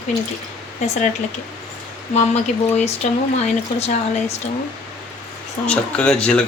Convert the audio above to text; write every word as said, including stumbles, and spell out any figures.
టిఫిన్కి, పెసరట్లకి. మా అమ్మకి బో ఇష్టము, మా ఆయనకు కూడా చాలా ఇష్టము. సో చక్కగా జీలకర్ర.